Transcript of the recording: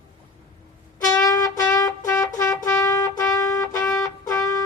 (no speech)